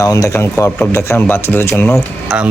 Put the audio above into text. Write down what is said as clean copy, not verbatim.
Gown দেখান, crop top দেখান, বাচ্চাদের জন্য আরাম।